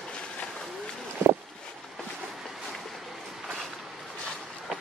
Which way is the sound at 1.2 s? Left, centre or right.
Right.